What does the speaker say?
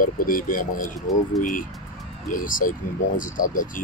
Espero poder ir bem amanhã de novo e a gente sair com um bom resultado daqui.